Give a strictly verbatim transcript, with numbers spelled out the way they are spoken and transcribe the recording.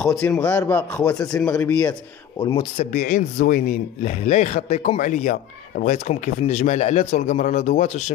خوتي المغاربة، خواتاتي المغربيات والمتتبعين الزوينين، لهلا يخطيكم عليا. بغيتكم كيف النجمة العلات والقمره لضوات.